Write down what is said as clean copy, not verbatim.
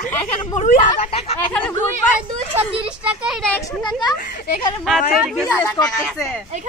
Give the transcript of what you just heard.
এখানে 2000 টাকা, এখানে 230 টাকা, এটা 100 টাকা। এখানে আচ্ছা, ঠিক আছে। করতেছে।